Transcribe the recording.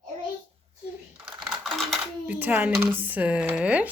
Evet. Bir tane mısır.